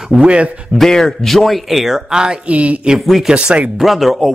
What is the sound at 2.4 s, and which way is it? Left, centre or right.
Speech, right.